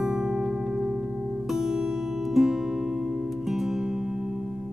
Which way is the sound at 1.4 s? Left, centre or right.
Centre.